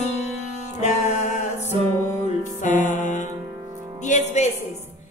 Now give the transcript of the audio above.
Si, la, sol, fa. 10 veces.